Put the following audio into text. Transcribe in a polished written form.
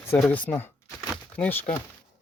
Сервісна книжка.